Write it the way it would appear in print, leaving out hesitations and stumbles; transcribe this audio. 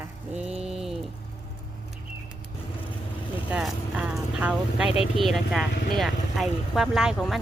นี่ก็เผาใกล้ได้ที่แล้วจ้ะเนื้อไอความลายของมัน